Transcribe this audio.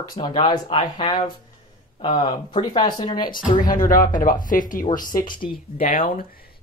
Now, guys, I have pretty fast internet. It's 300 up and about 50 or 60 down.